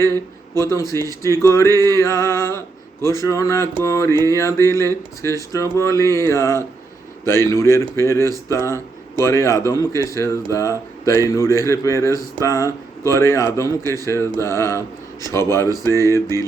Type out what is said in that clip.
প্রথম সৃষ্টি করিয়া ঘোষণা করিয়া দিলে শ্রেষ্ঠ বলিয়া। তাই নূরের ফেরেশতা করে আদমকে সেজদা, তাই নূরের ফেরেশতা করে আদমকে সেজদা। সবার চেয়ে দিলে।